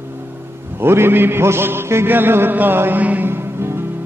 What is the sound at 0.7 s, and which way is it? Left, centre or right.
Mantra, right.